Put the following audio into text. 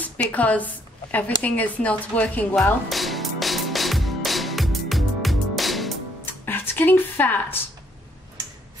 Because everything is not working well. It's getting fat.